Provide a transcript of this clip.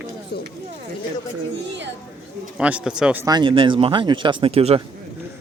Бачите, це останній день змагань. Учасники вже.